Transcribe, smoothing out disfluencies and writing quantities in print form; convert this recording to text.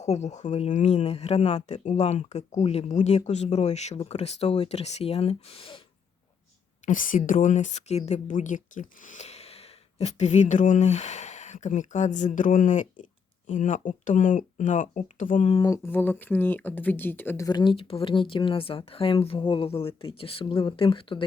Хвилю, міни, гранати, уламки, кулі, будь-яку зброю, що використовують росіяни, всі дрони, скиди, будь-які FPV-дрони, камікадзе дрони і на оптовому волокні одведіть, одверніть і поверніть їм назад. Хай їм в голову летить, особливо тим, хто дає.